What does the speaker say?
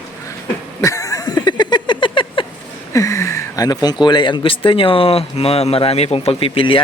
Ano pong kulay ang gusto nyo? Marami pong pagpipilian.